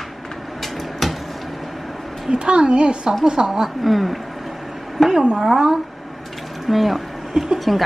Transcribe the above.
一烫也少不少啊？嗯。没有毛啊？没有，挺干。